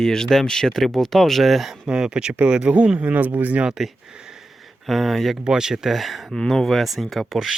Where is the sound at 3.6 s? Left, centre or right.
Centre.